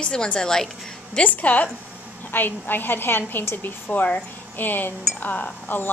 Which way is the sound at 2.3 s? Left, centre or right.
Left.